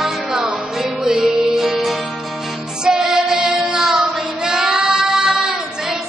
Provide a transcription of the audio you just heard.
Lonely week, 7 lonely nights.